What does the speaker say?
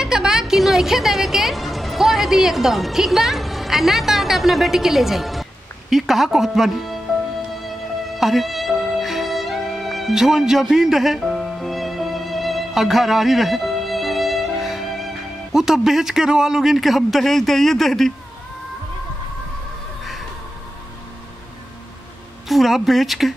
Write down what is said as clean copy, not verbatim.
के बा कि नइखे देवे के कह दी एकदम ठीक बा, आ ना तो आके अपना बेटी के ले जाई। ई कहा कहत बानी? अरे जौन जमीन रहे आ घरारी रहे वो तो बेच के रोआ लोगिन के हम दहेज दे दी, पूरा बेच के।